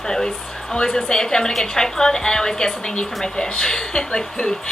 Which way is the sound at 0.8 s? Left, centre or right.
Centre.